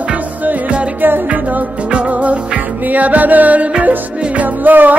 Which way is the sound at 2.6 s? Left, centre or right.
Right.